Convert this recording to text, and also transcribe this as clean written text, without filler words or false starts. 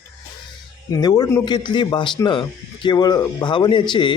निवडणुकीतली भाषणं केवळ भावनेची.